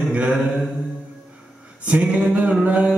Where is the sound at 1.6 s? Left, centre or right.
Right.